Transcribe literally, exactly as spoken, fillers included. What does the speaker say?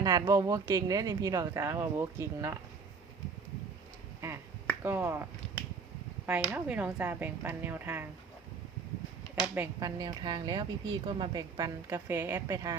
นาดบ่บ่เก่งเด้อนี่พี่น้องจ๋าว่าบ่เก่งเนาะ อ่ะก็ ไปเนาะพี่น้องจ๋าแบ่งปันแนวทาง แอดแบ่งปันแนวทางแล้วพี่ๆก็มาแบ่งปันกาแฟแอดไปทาน